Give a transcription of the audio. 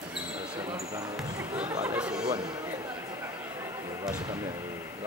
Ese americano es Ese es bueno. Y el base también, el